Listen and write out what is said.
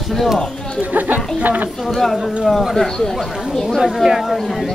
16，四个转这是，五个是。